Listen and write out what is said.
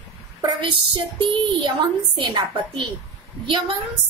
प्रविश्यति यवन सेनापति, यवन।